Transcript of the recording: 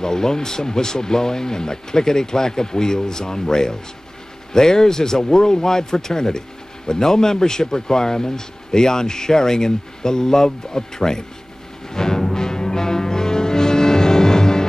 The lonesome whistle blowing and the clickety-clack of wheels on rails. Theirs is a worldwide fraternity with no membership requirements beyond sharing in the love of trains.